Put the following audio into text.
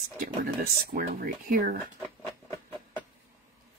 Get rid of this square right here.